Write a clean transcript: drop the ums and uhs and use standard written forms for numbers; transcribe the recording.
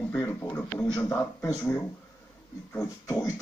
Por um jantar, penso eu, e estou.